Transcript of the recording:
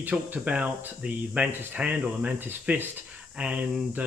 We talked about the Mantis hand or the Mantis fist and